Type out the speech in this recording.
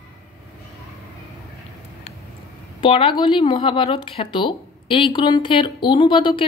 পরাগলী মহাভারত খ্যাত এই গ্রন্থের অনুবাদকের